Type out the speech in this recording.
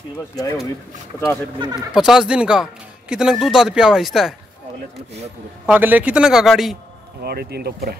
बस आए होगी 50 एक दिन की। 50 दिन का। कितना दूध दाद पिया हुआ इसका? अगले थन चूंगा पूरे। अगले कितने का गाड़ी? गाड़ी 3 तो ऊपर है।